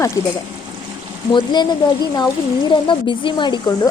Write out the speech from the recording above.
ಹಾಕಿದ್ದೇವೆ. ಮೊದಲನೇದಾಗಿ ನಾವು ನೀರನ್ನು ಬಿಸಿ ಮಾಡಿಕೊಂಡು.